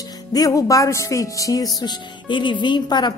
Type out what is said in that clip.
derrubar os feitiços. Ele vem para